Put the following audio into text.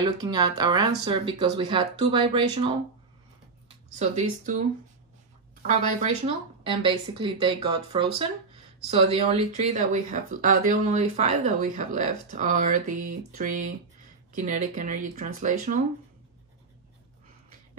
Looking at our answer, because we had two vibrational, so these two are vibrational, and basically they got frozen. So the only three that we have, the only five that we have left are the three kinetic energy translational.